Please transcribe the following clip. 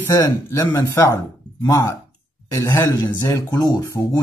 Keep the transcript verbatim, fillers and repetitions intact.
الميثان لما نفعله مع الهالوجين زي الكلور في وجود.